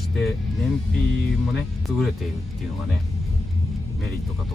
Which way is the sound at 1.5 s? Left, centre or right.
Centre.